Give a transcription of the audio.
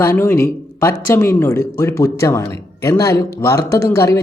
സനുവിന് പച്ചമീനിനോട് ഒരു പുച്ഛമാണ്. എന്നാലും വറുത്തതും കറി.